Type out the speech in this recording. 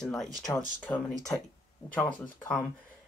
And like his chances come and his chances come.